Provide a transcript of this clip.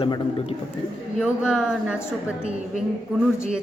Madam duty पर? Yoga naturopathy wing Coonoor.